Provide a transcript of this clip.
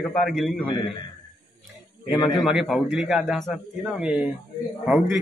එකපාර ගිලින්න හොඳ නෑ. ඒ මං කිව්වා මගේ පෞද්ගලික අදහසක් තියෙනවා මේ පෞද්ගලික.